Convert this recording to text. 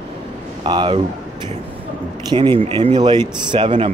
Can't even emulate 7 of